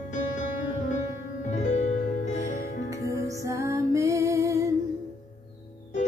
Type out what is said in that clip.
'Cause I'm in.